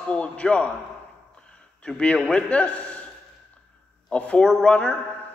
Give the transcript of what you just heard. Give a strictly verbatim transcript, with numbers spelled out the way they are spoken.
Of John, to be a witness, a forerunner,